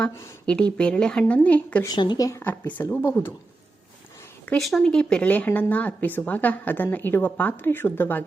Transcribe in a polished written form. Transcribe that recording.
ಇಡೀ ಪೇರಳೆ ಹಣ್ಣನ್ನೇ ಕೃಷ್ಣನಿಗೆ ಅರ್ಪಿಸಲೂಬಹುದು. ಕೃಷ್ಣನಿಗೆ ಪೇರಳೆ ಹಣ್ಣನ್ನು ಅರ್ಪಿಸುವಾಗ ಅದನ್ನು ಇಡುವ ಪಾತ್ರೆ ಶುದ್ಧವಾಗಿ.